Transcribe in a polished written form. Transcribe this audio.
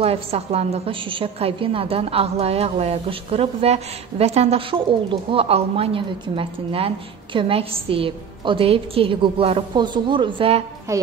Saxlandığı şüşə kabinadan ağlaya-ağlaya qışqırıb və vətəndaşı olduğu Almaniya hökumətindən kömək istəyib. O deyib ki, hüquqları pozulur və